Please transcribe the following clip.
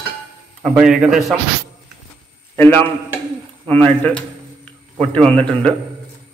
അപ്പോൾ ഏകദേശം എല്ലാം നന്നായിട്ട് പൊട്ടി വന്നിട്ടുണ്ട്.